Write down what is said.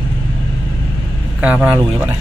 Camera lùi các bạn này.